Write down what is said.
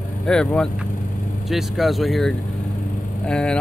Hey everyone, Jason Cosway here, and